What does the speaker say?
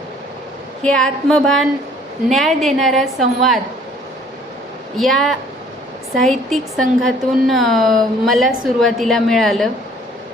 हे आत्मभान न्याय देणारा संवाद या साहित्यिक संघातून मला सुरुवातीला मिळालं.